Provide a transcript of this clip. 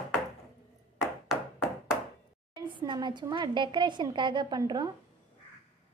Friends, நம்ம சும்மா டெக்கரேஷனுக்காக பண்ணுறோம்.